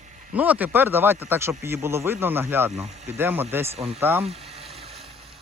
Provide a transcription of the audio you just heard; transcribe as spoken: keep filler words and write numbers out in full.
Ну, а тепер давайте так, щоб її було видно наглядно. Підемо десь он там.